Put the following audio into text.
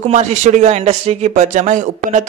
సుకుమార్ శిష్యుడిగా ఇండస్ట్రీకి పరిచయమై ఉప్పెన.